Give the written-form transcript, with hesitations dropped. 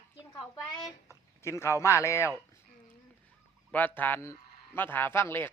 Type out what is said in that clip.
กินข้าวไป กินข้าวมาแล้ว ว่าฐานมาถาฟังเลข